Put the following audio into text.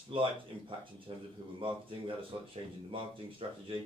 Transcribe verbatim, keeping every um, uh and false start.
Slight impact in terms of who we're marketing. We had a slight change in the marketing strategy.